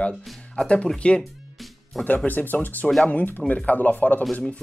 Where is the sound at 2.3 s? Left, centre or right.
Left.